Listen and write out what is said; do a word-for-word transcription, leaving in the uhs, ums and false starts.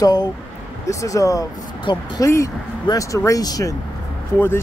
So this is a complete restoration for this.